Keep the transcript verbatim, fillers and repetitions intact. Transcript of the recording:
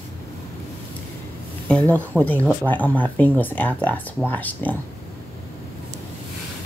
And look what they look like on my fingers after I swatched them.